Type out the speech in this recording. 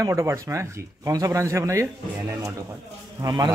Motor parts में जी। कौन सा ब्रांच है अपना ये? NM auto part. हाँ, मानस।